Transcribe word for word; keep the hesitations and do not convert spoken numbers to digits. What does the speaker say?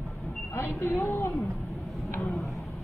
Ah, ito yun. Hmm.